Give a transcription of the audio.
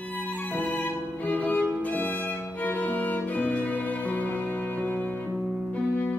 (no speech)